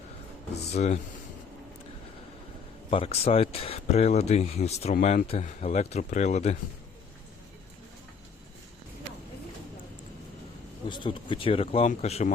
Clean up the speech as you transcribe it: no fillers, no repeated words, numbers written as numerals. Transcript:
З Parkside прилади, інструменти, електроприлади. Ось тут в куті рекламка, ще.